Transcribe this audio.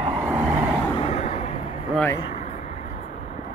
Right.